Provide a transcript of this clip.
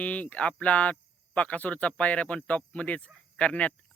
आपला बकासूरचा पायरा पण टॉपमध्येच करण्यात.